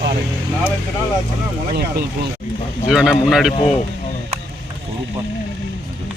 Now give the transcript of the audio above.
4-5 நாள் ஆச்சுன்னா முளைக்க. ஜீவனே முன்னாடி போ.